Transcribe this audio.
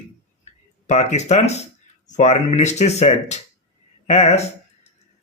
Pakistan's foreign ministry said as.